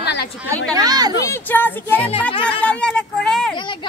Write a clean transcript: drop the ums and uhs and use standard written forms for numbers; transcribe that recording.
La chiquita. Bicho, si quieren pacha, todavía le coger.